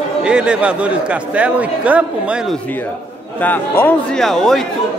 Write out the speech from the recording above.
Elevadores Castelo e Campo Mãe Luzia. Tá 11-8.